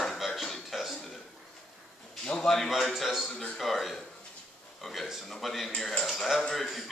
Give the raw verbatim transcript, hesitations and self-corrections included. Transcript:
And have actually tested it? Nobody. Anybody tested their car yet? Okay, so nobody in here has. I have very few.